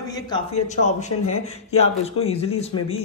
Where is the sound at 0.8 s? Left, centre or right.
Left.